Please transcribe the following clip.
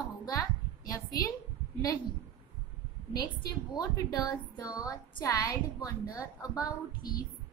होगा या फिर नहीं। नेक्स्ट है, what does the child wonder about his